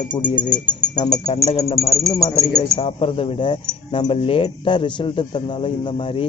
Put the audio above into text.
கூடியது. நம்ம கண்ட கண்ட மருந்து மாத்திரைகளை சாப்பிட்றத விட நம்ம லேட்டாக ரிசல்ட்டு தந்தாலும் இந்த மாதிரி.